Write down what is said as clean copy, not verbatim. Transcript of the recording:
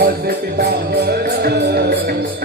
असे पितांबर.